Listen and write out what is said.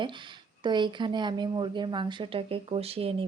তো এইখানে আমি মুরগির মাংসটাকে কষিয়ে নিব।